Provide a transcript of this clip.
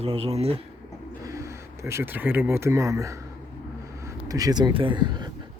Złożony. To jeszcze trochę roboty mamy. Tu siedzą te.